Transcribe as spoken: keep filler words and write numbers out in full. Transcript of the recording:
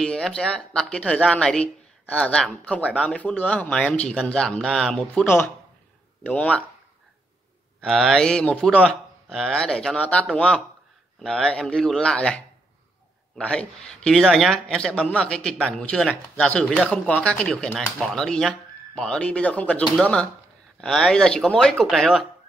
Thì em sẽ đặt cái thời gian này đi, à, giảm không phải ba mươi phút nữa mà em chỉ cần giảm là một phút thôi, đúng không ạ? Đấy, một phút thôi. Đấy, để cho nó tắt đúng không? Đấy, em lưu lại này. Đấy, thì bây giờ nhá, em sẽ bấm vào cái kịch bản ngủ trưa này. Giả sử bây giờ không có các cái điều khiển này, bỏ nó đi nhá, bỏ nó đi, bây giờ không cần dùng nữa mà. Đấy, bây giờ chỉ có mỗi cục này thôi.